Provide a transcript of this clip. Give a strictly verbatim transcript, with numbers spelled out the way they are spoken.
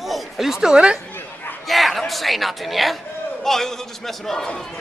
Are you still in it? Yeah, don't say nothing yet. Oh, he'll, he'll just mess it up.